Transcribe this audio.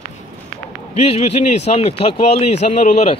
Biz bütün insanlık, takvalı insanlar olarak.